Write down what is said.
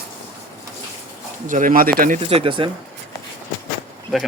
যারা এই মাদিটা নিতে চাইতেছেন, দেখেন।